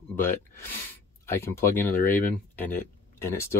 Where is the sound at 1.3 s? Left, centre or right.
Centre.